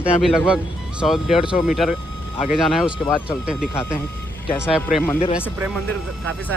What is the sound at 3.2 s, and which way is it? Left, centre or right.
Speech, centre.